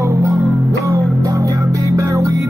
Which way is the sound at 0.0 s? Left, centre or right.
Right.